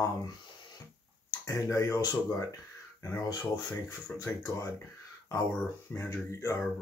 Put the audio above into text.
And I also got, and I also thank God, our manager, our